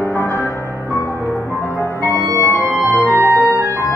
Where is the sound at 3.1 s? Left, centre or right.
Right.